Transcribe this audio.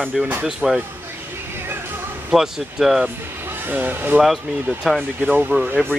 Doing it this way. Plus it allows me the time to get over every